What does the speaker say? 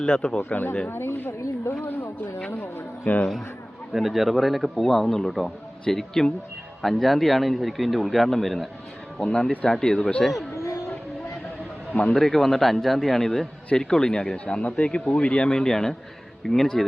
ഇല്ലാത്ത പോക്കാണ് അല്ലേ? ഇതിന്റെ ജെർബറയിലൊക്കെ പൂവാവുന്നുള്ളൂ കേട്ടോ. ശരിക്കും 5-ാം തീയതിയാണ് ഇനി ശരിക്കും ഇതിന്റെ ഉദ്ഘാടനം വരുന്നത്. 1-ാം തീയതി സ്റ്റാർട്ട് ചെയ്തു, പക്ഷേ മന്ത്രിയൊക്കെ വന്നിട്ട് 5-ാം തീയതിയാണിത് ശരിക്കുള്ള ഇനാഗ്രേഷൻ. അന്നത്തേക്ക് പൂ വിരിയാൻ വേണ്ടിയാണ് ഇങ്ങനെ ചെയ്തത്.